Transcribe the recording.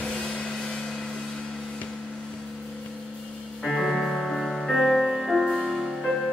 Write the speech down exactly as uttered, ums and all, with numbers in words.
(no speech)